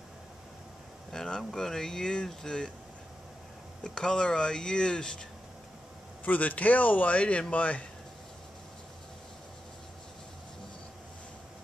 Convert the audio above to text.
And I'm going to use the color I used for the tail light in my